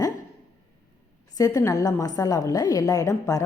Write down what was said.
சேர்த்து நல்லா மசாலாவில் எல்லா இடம் பர.